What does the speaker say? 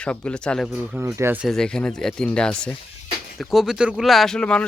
সবগুলো চালের উপর ওখানে উঠে আছে, যে এখানে তিনটা আছে। তো কবুতরগুলো আসলে মানুষ।